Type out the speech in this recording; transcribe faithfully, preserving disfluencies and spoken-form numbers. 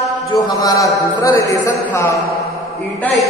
जो हमारा दूसरा रिलेशन था ईटा।